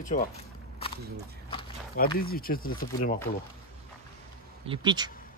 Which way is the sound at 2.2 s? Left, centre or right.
Left.